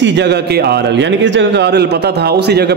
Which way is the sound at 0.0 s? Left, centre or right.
Right.